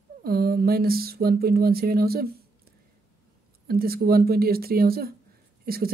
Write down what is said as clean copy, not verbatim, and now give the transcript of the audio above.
-1.17 आउँछ, अनि त्यसको 1.83 आउँछ। यसको।